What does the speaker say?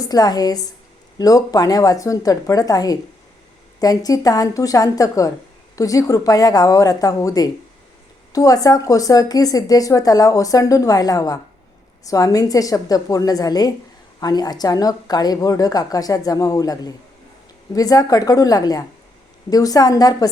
रुसला आहेस? लोक पाण्यावाचून तडफडत आहेत. त्यांची तहान तू शांत कर. तुझी कृपा या गावावर आता होऊ दे. तू असा कोसळ की सिद्धेश्वर तलाव ओसंडून व्हायला हवा. स्वामींचे शब्द पूर्ण झाले आणि अचानक काळेभोर ढग आकाशात जमा होऊ लागले. विजा कडकडू लागल्या. दिवसा अंधार.